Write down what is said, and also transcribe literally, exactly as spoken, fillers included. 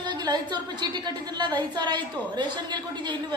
ಆಗಿಲ್ಲ. ಐದು ಸಾವಿರ ರೂಪಾಯಿ ಚೀಟಿ ಕಟ್ಟಿದ್ರಲ್ಲ, ಅದು ಐದು ಸಾವಿರ ಆಯ್ತು. ರೇಷನ್ಗೆ ಎಲ್ಲಿ ಕೊಟ್ಟಿದ್ಯಾ ಇನ್ನೂ?